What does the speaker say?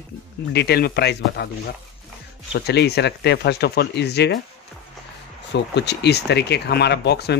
Detail में price बता दूंगा। सो चलिए इसे रखते हैं first of all इस जगह। सो कुछ इस तरीके का हमारा बॉक्स में।